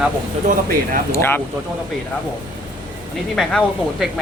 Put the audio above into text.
ครับผมโจโจ้สปีดนะครับหรือว่า ครับ อู่โจโจ้สปีดนะครับผม อันนี้ที่แม็ก560เทค